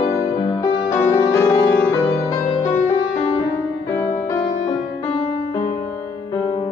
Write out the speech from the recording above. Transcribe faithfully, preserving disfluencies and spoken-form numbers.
(no speech)